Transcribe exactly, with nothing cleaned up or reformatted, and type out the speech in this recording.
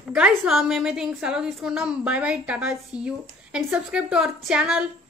Guys, మేమైతే ఇంక సెలవు తీసుకుంటాం. Bye bye, tata, see you and subscribe to our channel.